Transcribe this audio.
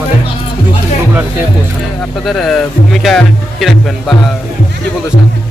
আমাদের কুটির শিল্পগুলোকে পৌঁছানো। আপনাদের ভূমিকা কি রাখবেন বা কি বলতে চান?